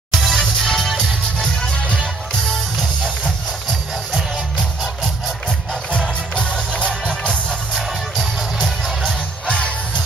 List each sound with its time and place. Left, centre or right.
0.1 s music: centre
5.9 s music: left
7.7 s music: centre